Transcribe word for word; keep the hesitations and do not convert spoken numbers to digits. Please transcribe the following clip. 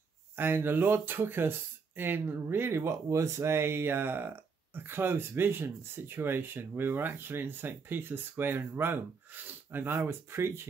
And the Lord took us in really what was a, uh, a closed vision situation. We were actually in Saint Peter's Square in Rome, and I was preaching.